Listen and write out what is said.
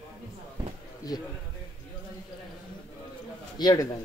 ये डिज़ाइन।